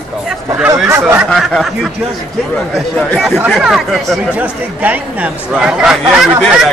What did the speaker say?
You just did audition. Right. We just did Gangnam Style. Right, yeah, we did.